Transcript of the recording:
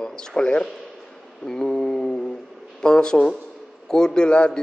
Scolaire, nous pensons qu'au-delà du